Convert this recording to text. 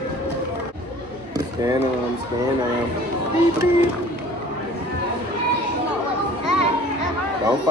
Scan them, scan them. Beep, beep. Don't.